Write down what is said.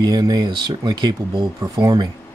is certainly capable of performing.